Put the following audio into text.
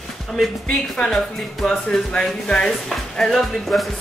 I'm a big fan of lip glosses, like you guys. I love lip glosses.